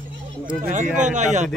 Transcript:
दुबे जी आए हैं।